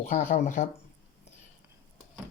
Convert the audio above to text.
65 เข้านะครับ